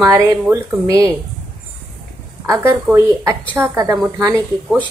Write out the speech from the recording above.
हमारे मुल्क में अगर कोई अच्छा कदम उठाने की कोशिश।